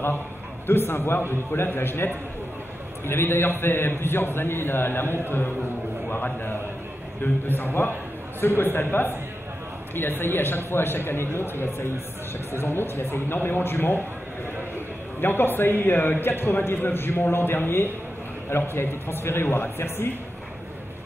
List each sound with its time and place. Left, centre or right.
0.7 s a man's voice: left
15.1 s a man's voice: left